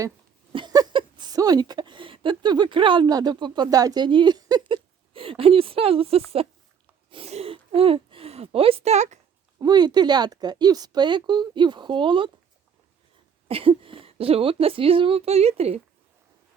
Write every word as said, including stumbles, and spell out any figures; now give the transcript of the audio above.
Сонька, да в экран надо попадать, они, они сразу сосать. Ось так мої телятка і в спеку, і в холод живуть на свіжому повітрі.